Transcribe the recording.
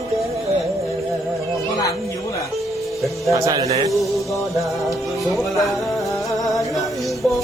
ฝรั่งหิวน่ะ มาใส่เลยนะ